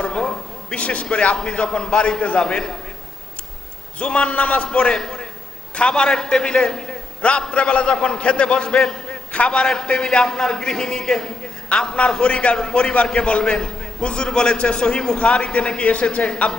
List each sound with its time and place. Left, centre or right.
0.0 s a sound: left
1.1 s a man's voice: left
3.9 s a man's voice: left
4.6 s a man's voice: left
7.2 s a man's voice: left
9.5 s a man's voice: left
11.7 s a man's voice: left
15.2 s a man's voice: left